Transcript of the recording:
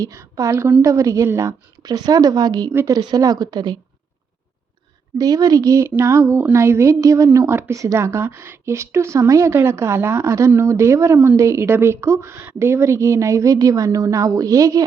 ಪಾಲ್ಗೊಂಡವರಿಗೆಲ್ಲ ಪ್ರಸಾದವಾಗಿ ವಿತರಿಸಲಾಗುತ್ತದೆ. ದೇವರಿಗೆ ನಾವು ನೈವೇದ್ಯವನ್ನು ಅರ್ಪಿಸಿದಾಗ ಎಷ್ಟು ಸಮಯಗಳ ಕಾಲ ಅದನ್ನು ದೇವರ ಮುಂದೆ ಇಡಬೇಕು, ದೇವರಿಗೆ ನೈವೇದ್ಯವನ್ನು ನಾವು ಹೇಗೆ.